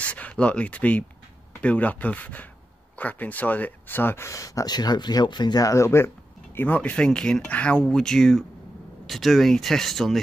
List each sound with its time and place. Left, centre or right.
0.0 s speech: centre; by 4.7 s left
4.7 s speech: left
5.7 s speech: left; by 10.2 s centre